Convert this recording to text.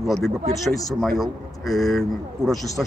Bo pierwszeństwo mają uroczystości.